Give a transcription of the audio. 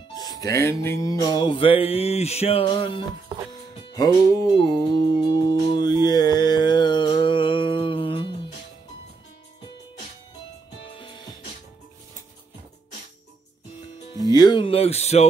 Standing ovation. Oh, yeah. You look so